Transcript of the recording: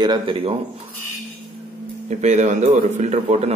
கிளியராக தெரியும். இப்போ இதை வந்து ஒரு ஃபில்டர் போட்டு.